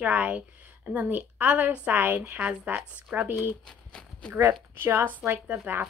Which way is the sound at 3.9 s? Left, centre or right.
Centre.